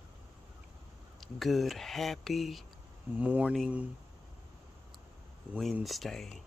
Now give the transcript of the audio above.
Good, happy morning Wednesday.